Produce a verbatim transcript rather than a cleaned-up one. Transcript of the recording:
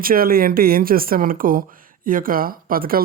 చేయాలి ఏంటి, ఏం చేస్తే మనకు ఈ యొక్క పథకాలు.